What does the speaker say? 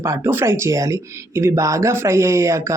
పాటు ఫ్రై చేయాలి. ఇవి బాగా ఫ్రై అయ్యాక.